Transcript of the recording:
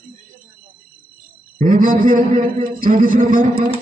एक बार फिर 24 नंबर।